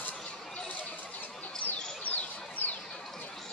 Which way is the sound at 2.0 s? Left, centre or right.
Left.